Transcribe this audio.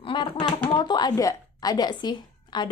Merek-merek mall tuh ada sih.